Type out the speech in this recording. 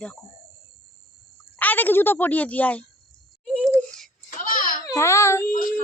দেখো, আয় দেখি জুতো পরিয়ে দি, আয়। হ্যাঁ।